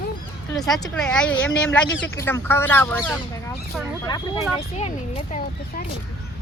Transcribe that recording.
પેલું સાચું કલે આવ્યું, એમને એમ લાગે છે કે તમે ખવડાવો છો. પણ આપણે પાસે છે નહીં, લેતા હોય તો સારું.